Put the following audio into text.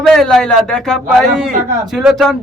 লাইলা দেখা পাই। ছিল চাঁদ।